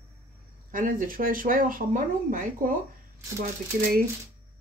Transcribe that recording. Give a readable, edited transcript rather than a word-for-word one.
هنزل شوية شوية واحمرهم معاكم اهو، وبعد كده إيه.